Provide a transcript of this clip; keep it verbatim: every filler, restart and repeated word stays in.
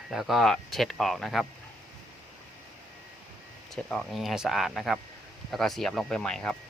แล้วก็เช็ดออกนะครับ เช็ดออกนี้ให้สะอาดนะครับ แล้วก็เสียบลงไปใหม่ครับ